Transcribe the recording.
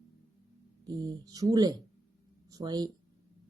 Die Schule foi.